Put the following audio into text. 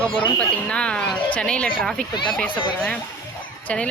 போகிறோம்னு பார்த்தீங்கன்னா, சென்னையில் டிராஃபிக் பற்றி தான் பேச போகிறேன். சென்னையில்.